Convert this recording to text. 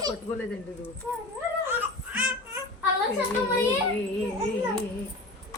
పట్టుకోలేదండి ఇది. అల్లం.